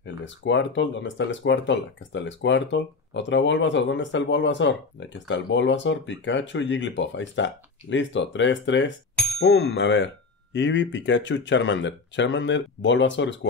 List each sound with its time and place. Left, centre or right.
0.0 s speech: left